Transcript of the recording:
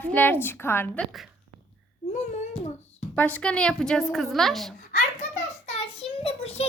Harfler çıkardık. Mum olmaz. Başka ne yapacağız kızlar? Arkadaşlar, şimdi bu